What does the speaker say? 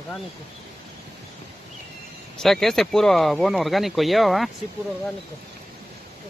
Orgánico. O sea que este puro abono orgánico lleva, ¿va? Sí, puro orgánico.